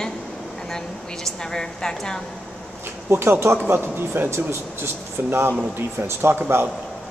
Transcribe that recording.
And then we just never backed down. Well, Kel, talk about the defense. It was just phenomenal defense. Talk about